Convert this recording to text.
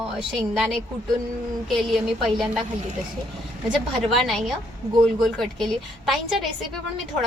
शेंगदाणे कुटून केली आहे, मी पहिल्यांदा खाल्ली तशी, म्हणजे भरवा नाही हं, गोल गोल कट केली. ताईंच्या रेसिपी पण मी थोडा.